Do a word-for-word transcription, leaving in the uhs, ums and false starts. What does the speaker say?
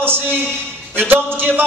You don't give up.